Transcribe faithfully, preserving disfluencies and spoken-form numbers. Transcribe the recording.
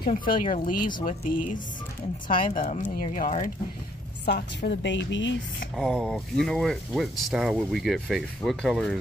You can fill your leaves with these and tie them in your yard. Socks for the babies. Oh, you know what? What style would we get, Faith? What color